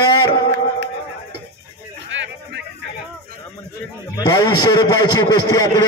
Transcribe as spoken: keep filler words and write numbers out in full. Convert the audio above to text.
बावीसशे रुपयाची कुस्ती आकडे.